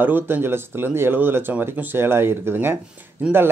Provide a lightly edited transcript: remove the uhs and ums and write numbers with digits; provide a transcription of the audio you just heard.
65 லட்சத்துலேருந்து 70 லட்சம் வரைக்கும் சேல் ஆகிருக்குதுங்க. இந்த.